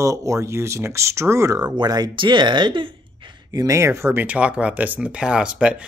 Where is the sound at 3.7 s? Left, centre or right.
Right.